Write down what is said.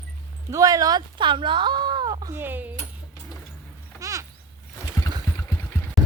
ด้วยรถสามล้อ เย้